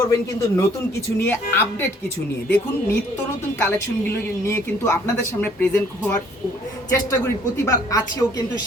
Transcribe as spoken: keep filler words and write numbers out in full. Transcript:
করবেন কিন্তু নতুন কিছু নিয়ে, আপডেট কিছু নিয়ে। দেখুন, নিত্য নতুন কালেকশনগুলো নিয়ে কিন্তু আপনাদের সামনে প্রেজেন্ট হওয়ার চেষ্টা করি প্রতিবার। আজকেও কিন্তু।